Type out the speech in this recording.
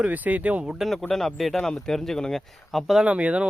ஒரு விஷயத்தையும் உடனுக்குடன் அப்டேட்டாக நம்ம தெரிஞ்சுக்கணுங்க. அப்போ தான் நம்ம எதனா.